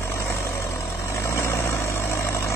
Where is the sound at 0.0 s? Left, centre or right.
Left.